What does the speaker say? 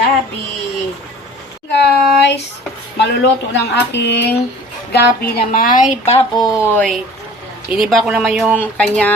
Gabi. Guys, maluluto ng aking gabi na may baboy. Iniba ko naman yung kanya.